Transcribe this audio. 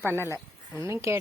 பண்ணலை. இன்னும்.